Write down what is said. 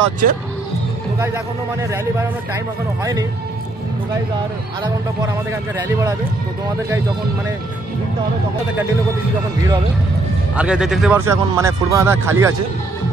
হচ্ছে। তো গাইজ এখনো মানে র্যালি বাড়ানোর টাইম এখনো হয়নি। তো গাইজ আর আধা ঘন্টা পর আমাদের এখানকার র্যালি বাড়াবে। তো তোমাদের গাইজ যখন মানে ঘুরতে হবে তখন কন্টিনিউ করতেছি যখন ভিড় হবে। আর গাইজ দেখতে পারছো এখন মানে ফুটবল খালি আছে।